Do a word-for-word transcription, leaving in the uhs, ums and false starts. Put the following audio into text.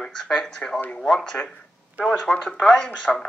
Expect it or you want it, we always want to blame somebody.